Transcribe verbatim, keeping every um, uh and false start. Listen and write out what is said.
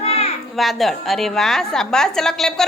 વાદળ. અરે વાહ, શાબાશ. ચલો, ક્લેપ કરો.